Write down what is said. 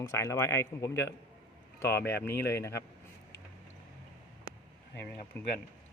สายระบายไอของผมจะ ต่อแบบนี้เลยนะครับ เห็นไหมครับเพื่อนๆ